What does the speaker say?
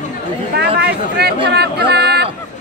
Baba ice cream, kebab, kebab.